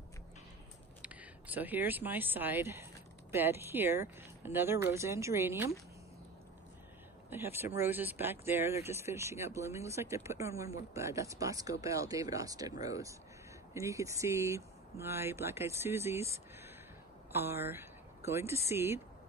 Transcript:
So here's my side bed here, another Rozanne geranium. I have some roses back there. They're just finishing up blooming. Looks like they're putting on one more bud. That's Bosco Bell, David Austin rose. And you can see my Black-Eyed Susies are going to seed.